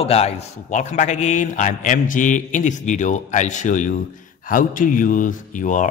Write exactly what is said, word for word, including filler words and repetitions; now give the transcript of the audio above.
Guys, welcome back again. I'm M J. In this video, I'll show you how to use your